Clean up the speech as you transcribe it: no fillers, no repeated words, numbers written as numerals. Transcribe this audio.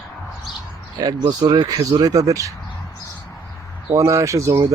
এক বছরের খেজুরে তাদের অনায়াসে জমিদার।